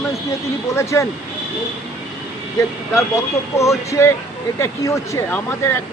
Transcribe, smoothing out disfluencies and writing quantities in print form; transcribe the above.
নিয়ে তিনি বলেছেন যে তার বক্তব্য হচ্ছে, এটা কি হচ্ছে আমাদের।